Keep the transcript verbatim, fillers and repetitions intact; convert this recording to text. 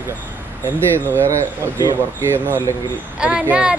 എന്ത് ചെയ്യുന്നു? വേറെ ജോബ് വർക്ക് ചെയ്യുന്നോ അല്ലെങ്കിൽ? ആ, ഞാൻ.